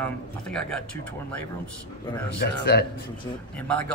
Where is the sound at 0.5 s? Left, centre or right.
Centre.